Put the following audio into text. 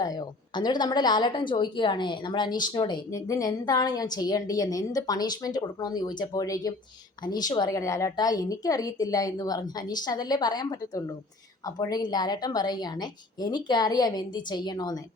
എന്നിട്ട് നമ്മുടെ ലാലേട്ടൻ ചോദിക്കുകയാണ് നമ്മുടെ അനീഷിനോടെ, ഇതിനെന്താണ് ഞാൻ ചെയ്യേണ്ടതെന്ന്, എന്ത് പണിഷ്മെൻറ്റ് കൊടുക്കണമെന്ന് ചോദിച്ചപ്പോഴേക്കും അനീഷ് പറയുകയാണ്, ലാലേട്ടാ എനിക്കറിയത്തില്ല എന്ന് പറഞ്ഞ്. അനീഷിന് അതല്ലേ പറയാൻ പറ്റത്തുള്ളൂ. അപ്പോഴേക്കും ലാലേട്ടൻ പറയുകയാണ്, എനിക്കറിയാം എന്ത് ചെയ്യണമെന്ന്.